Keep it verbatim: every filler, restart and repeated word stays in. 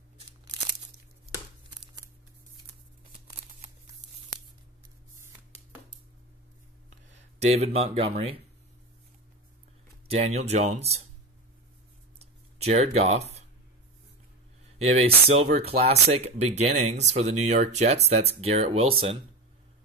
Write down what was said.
David Montgomery, Daniel Jones, Jared Goff. You have a Silver Classic Beginnings for the New York Jets. That's Garrett Wilson.